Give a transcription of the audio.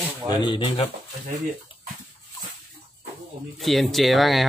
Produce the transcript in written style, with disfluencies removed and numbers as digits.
เดี๋ยวนี้อีกนิดครับ ไปใช้พี่ PNJ ว่าไงครับ